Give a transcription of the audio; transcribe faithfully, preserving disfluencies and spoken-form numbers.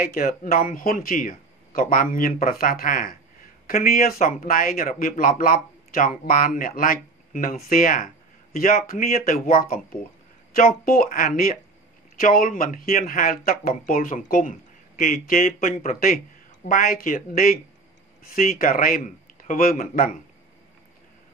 កឧត្តមហ៊ុនជាក៏បានមានប្រសាសន៍ថា គ្នាសំដែងរបៀបឡប់ឡប់ចង់បានអ្នកឡាច់និងសៀយកគ្នាទៅវាស់កម្ពស់ ចុះពួកអានៀកចូលមិនហ៊ានហែលទឹកបំពុលសង្គម គេជេរពេញប្រទេស បែរជាដេកស៊ីការ៉េមធ្វើមិនដឹង។